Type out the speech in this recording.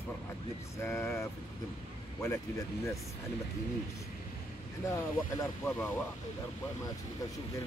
عندنا بزاف الخدم، ولكن هاد الناس بحال ما كاينينش. حنا واقيلا ربما هادشي اللي كنشوف دايرين.